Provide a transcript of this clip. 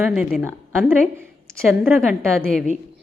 ಮೂರನೇ ದಿನ ಅಂದರೆ ಚಂದ್ರಘಂಟಾದೇವಿ.